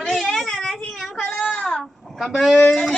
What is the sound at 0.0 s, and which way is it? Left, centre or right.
Whimper, centre.